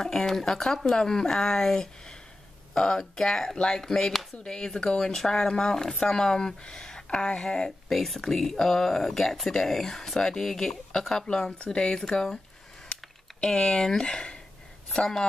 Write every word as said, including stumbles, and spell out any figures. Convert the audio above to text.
And a couple of them I uh, got like maybe two days ago and tried them out. And some of them I had basically uh, got today. So I did get a couple of them two days ago. And some of